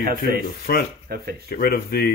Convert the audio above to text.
Have to the front. Have faith. Get rid of the